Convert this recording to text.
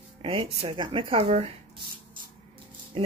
All right, so I got my cover. And